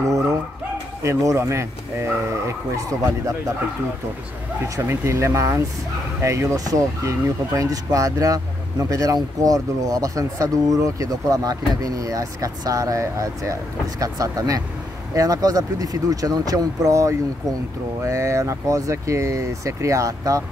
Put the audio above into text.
Loro e loro a me, e questo vale dappertutto, principalmente in Le Mans. Io lo so che il mio compagno di squadra non perderà un cordolo abbastanza duro che dopo la macchina viene a scazzare, cioè, scazzata a me. È una cosa più di fiducia, non c'è un pro e un contro, è una cosa che si è creata.